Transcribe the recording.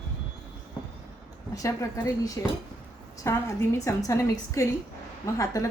अशा प्रकारे ही शेव छान आधी मी चमचाने मिक्स केली, मग हाताला.